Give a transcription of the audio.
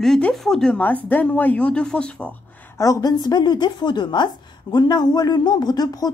Le défaut de masse d'un noyau de phosphore. Alors بالنسبة le défaut de masse, قلنا هو le nombre de protons.